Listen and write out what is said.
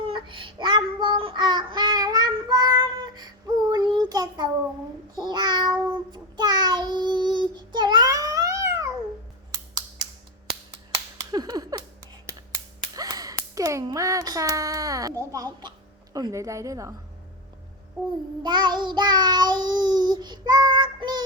ลำวงออกมาลำวง บุญจะส่งให้เราสุขใจ เจอแล้ว เก่งมากค่ะ ใดๆกัน อุ่นใดๆด้วยเหรอ อุ่นใดๆโลกนี้